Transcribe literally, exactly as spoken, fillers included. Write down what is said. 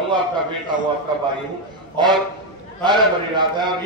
हूँ, आपका बेटा हूँ, आपका भाई हूँ और तारा बनी रात है।